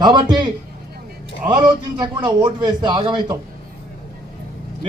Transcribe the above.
కాబట్టి ఆలోచించకుండా ఓటు వేస్తే ఆగమవుతాం.